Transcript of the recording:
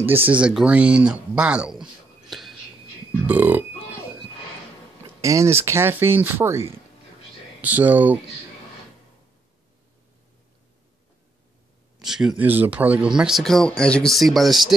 This is a green bottle. And it's caffeine free. So, excuse, this is a product of Mexico. As you can see by the sticker.